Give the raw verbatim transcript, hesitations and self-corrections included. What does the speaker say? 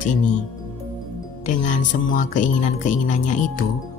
Ini. Dengan semua keinginan-keinginannya itu,